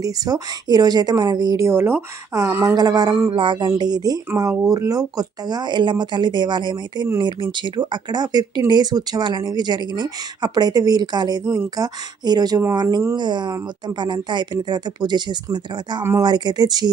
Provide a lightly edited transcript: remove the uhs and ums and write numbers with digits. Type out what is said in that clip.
So ఈరోజైతే మన వీడియోలో మంగళవారం వ్లాగ్ అండి ఇది. మా ఊర్లో కొత్తగా ఎల్లమ్మ తల్లి దేవాలయం అయితే నిర్మించారు. అక్కడ 15 డేస్ ఉత్సవాలు అనేవి జరిగినాయి. అప్పుడైతే వీలు కాలేదు. ఇంకా ఈరోజు మార్నింగ్ మొత్తం పనంతా అయిపోయిన తర్వాత పూజ చేసుకున్న తర్వాత అమ్మవారికి అయితే చీర.